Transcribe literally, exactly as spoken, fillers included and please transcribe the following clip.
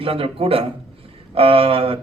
ಇಲ್ಲಾಂದ್ರೂ ಕೂಡ. ಆ,